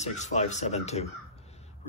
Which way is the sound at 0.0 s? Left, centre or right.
Left.